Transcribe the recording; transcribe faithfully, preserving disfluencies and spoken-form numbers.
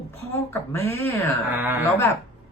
พ่อกับแม่อะ อ่า แล้วแบบ